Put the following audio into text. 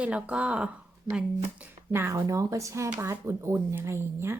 แล้วก็มันหนาวเนาะก็แช่บาสอุ่นๆอะไรอย่างเงี้ย